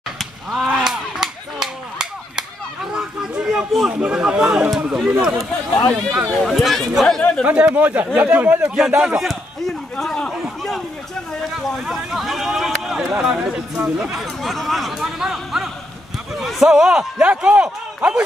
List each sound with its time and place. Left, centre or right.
0.2 s whip: centre
3.9 s speech: centre
7.4 s speech: centre
8.7 s a man's voice: centre
10.3 s a sound: centre
11.5 s speech: centre